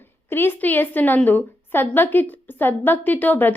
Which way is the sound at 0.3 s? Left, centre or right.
Left.